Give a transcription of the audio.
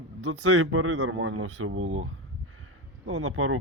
До цієї пори нормально все було. Ну, на пару.